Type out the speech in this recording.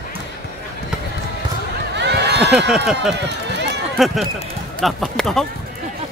Đập bóng tốt.